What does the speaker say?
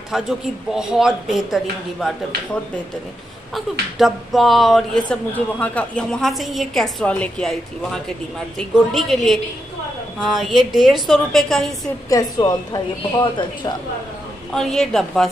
था जो कि बहुत बेहतरीन डीमार्ट है, बहुत बेहतरीन। और डब्बा और ये सब मुझे वहाँ का, या वहाँ से ये कैसरोल लेके आई थी वहाँ के डीमार्ट से गोल्डी के लिए। हाँ, ये 150 रुपये का ही सिर्फ कैसरोल था, ये बहुत अच्छा। और ये डब्बा।